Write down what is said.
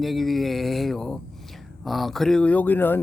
얘기해요. 그리고 여기는.